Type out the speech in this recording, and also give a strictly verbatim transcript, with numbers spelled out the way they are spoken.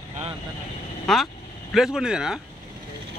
Place కూడా నీదేనా?